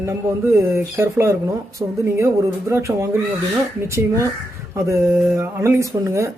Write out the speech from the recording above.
நம்ம வந்து கேர்ஃபுல்லாக இருக்கணும். ஸோ வந்து நீங்கள் ஒரு ருத்ராட்சம் வாங்குறீங்க அப்படின்னா நிச்சயமாக அதை அனலைஸ் பண்ணுங்கள்.